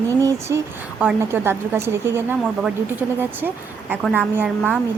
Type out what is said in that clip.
নিয়ে নিয়েছি। অর্ণাকে ওর দাদুর কাছে রেখে গেলাম, ওর বাবা ডিউটি চলে গেছে। এখন আমি আর মা মিলে।